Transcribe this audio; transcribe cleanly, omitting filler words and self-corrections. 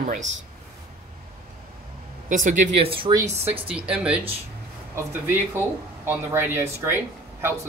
Cameras. This will give you a 360 image of the vehicle on the radio screen. Helps.